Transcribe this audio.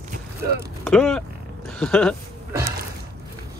Klør.